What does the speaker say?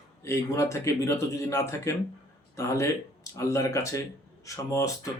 এই গুনাহ থেকে বিরত যদি না থাকেন, তাহলে আল্লাহর কাছে সমস্ত।